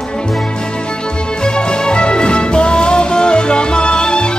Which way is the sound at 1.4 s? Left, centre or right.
Left.